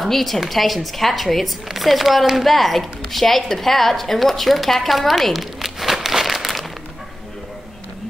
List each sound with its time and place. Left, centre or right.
0.0 s a woman's voice: centre
5.9 s crumpling: centre